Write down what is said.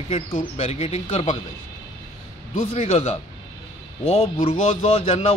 बॅरिकेटींग करपाक जाय. दुसरी गजाल, हो भुरगो जो जेन्ना.